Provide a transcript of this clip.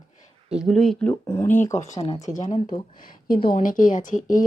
এগুলো অনেক অপশান আছে জানেন তো, কিন্তু অনেকেই আছে এই।